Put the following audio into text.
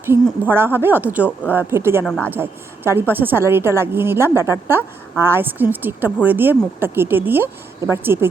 ভরা হবে অথচ ফেটে যেন না যায়। চারিপাশে স্যালারিটা লাগিয়ে নিলাম ব্যাটারটা, আর আইসক্রিম স্টিকটা ভরে দিয়ে মুখটা কেটে দিয়ে এবার চেপে।